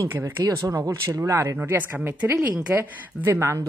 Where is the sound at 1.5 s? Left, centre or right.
Right.